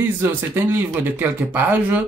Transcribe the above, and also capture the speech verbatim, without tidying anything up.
C'est un livre de quelques pages.